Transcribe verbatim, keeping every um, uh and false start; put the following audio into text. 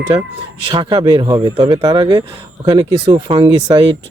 শাখা বের হবে। তবে তার আগে ওখানে কিছু ফাঙ্গিসাইড।